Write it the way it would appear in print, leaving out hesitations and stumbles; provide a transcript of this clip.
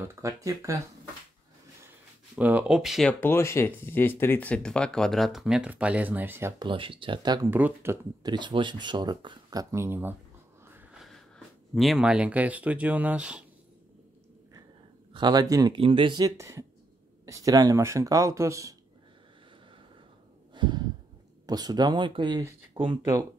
Вот квартирка. Общая площадь здесь 32 квадратных метров, полезная вся площадь. А так брутто 38-40 как минимум. Не маленькая студия у нас. Холодильник Индезит, стиральная машинка Altus, посудомойка есть, Kumtel.